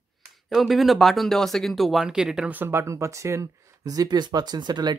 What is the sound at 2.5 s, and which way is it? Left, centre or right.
Speech, right.